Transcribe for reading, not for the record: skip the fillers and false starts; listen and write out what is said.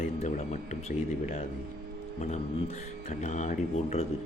விட மட்டும் செய்து விடாதே. மனம் கண்ணாடி போன்றது.